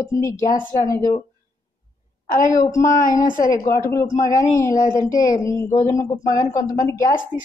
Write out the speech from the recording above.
Gas రానిదు. అలాగే ఉప్మా అయినా సరే, గోటకుల ఉప్మా కానీ లేదంటే గోధుమ ఉప్మా కానీ కొంతమంది గ్యాస్.